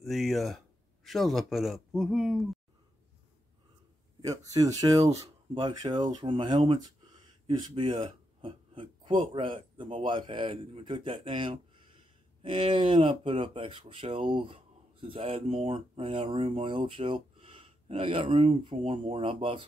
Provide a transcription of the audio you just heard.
The shelves I put up. Woohoo! Yep, see the shelves, black shelves for my helmets. Used to be a quilt rack that my wife had, and we took that down. And I put up extra shelves since I had more, ran out of room on the old shelf. And I got room for one more, and I bought